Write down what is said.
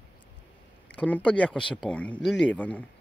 Con un po' di acqua e sapone li levano.